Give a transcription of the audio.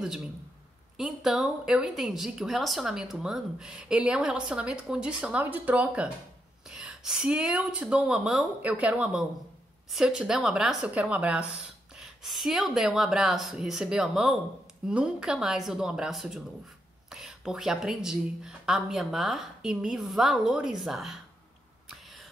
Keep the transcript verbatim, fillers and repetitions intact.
De mim. Então, eu entendi que o relacionamento humano, ele é um relacionamento condicional e de troca. Se eu te dou uma mão, eu quero uma mão. Se eu te der um abraço, eu quero um abraço. Se eu der um abraço e receber uma mão, nunca mais eu dou um abraço de novo. Porque aprendi a me amar e me valorizar.